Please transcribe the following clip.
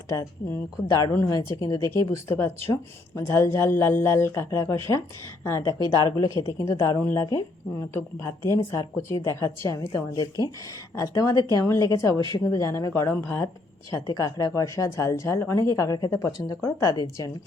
খুব দারুণ হয়েছে কিন্তু, দেখেই বুঝতে পারছো, ঝাল ঝাল লাল লাল কাঁকড়া কষা। দেখো এই দাঁড়গুলো খেতে কিন্তু দারুণ লাগে। তো ভাত দিয়ে আমি সার্ভ করছি, দেখাচ্ছি আমি তোমাদেরকে। আর তোমাদের কেমন লেগেছে অবশ্যই কিন্তু জানাবে। গরম ভাত সাথে কাঁকড়া কষা, ঝাল ঝাল, অনেকে কাঁকড়া খেতে পছন্দ করো তাদের জন্য।